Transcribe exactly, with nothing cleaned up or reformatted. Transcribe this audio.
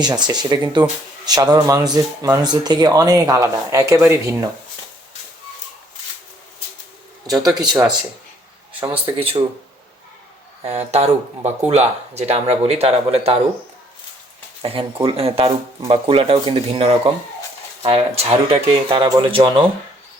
আছে সেটা কিন্তু সাধারণ মানুষদের মানুষদের থেকে অনেক আলাদা, একেবারেই ভিন্ন। যত কিছু আছে সমস্ত কিছু তারুপ বা কুলা যেটা আমরা বলি, তারা বলে তারুপ। দেখেন কুল তারুপ বা কুলাটাও কিন্তু ভিন্ন রকম। আর ঝাড়ুটাকে তারা বলে জন।